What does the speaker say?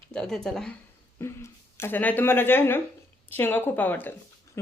जाऊ दे चला. असं नाही तर मला जे आहे ना शेंगा खूप आवडतात.